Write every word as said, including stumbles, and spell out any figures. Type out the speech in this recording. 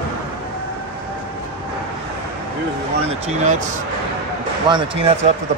Here's we line the T-nuts, line the T-nuts up to the